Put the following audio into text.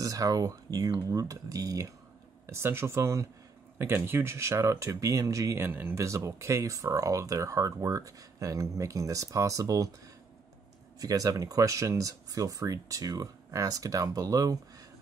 This is how you root the Essential Phone. Again, huge shout out to BMG and InvisibleK for all of their hard work and making this possible. If you guys have any questions, feel free to ask down below.